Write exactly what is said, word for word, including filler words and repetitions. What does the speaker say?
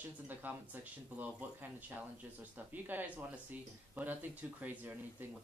In the comment section below of what kind of challenges or stuff you guys want to see, but nothing too crazy or anything with